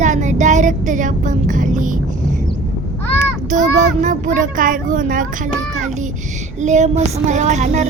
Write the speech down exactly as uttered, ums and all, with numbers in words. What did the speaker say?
जाणार डायरेक्ट त्याच्या पण खाली. तो बघ ना पुरं काय होणार खाली खाली. लय मस्त मला वाटणार.